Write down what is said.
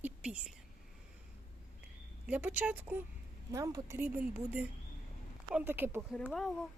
І після. Для початку нам потрібен буде он таке покривало.